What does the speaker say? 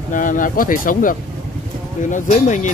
Là có thể sống được. Từ nó dưới 10.000.